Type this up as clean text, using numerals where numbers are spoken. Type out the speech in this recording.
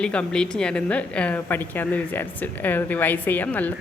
Complete ഞാനിന്ന് പഠിക്കാമെന്ന് വിചാരിച്ച് revise ചെയ്യാം. നല്ല.